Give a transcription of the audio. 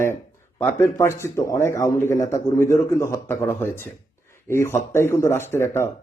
পাপের প্রায়শ্চিত্ত অনেক আওয়ামী লীগের নেতাকর্মীদেরও কিন্তু হত্যা করা হয়েছে। এই হত্যাই কিন্তু রাষ্ট্রের একটা